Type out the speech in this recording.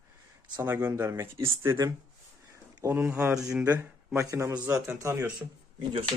Sana göndermek istedim. Onun haricinde makinamızı zaten tanıyorsun. Videosunu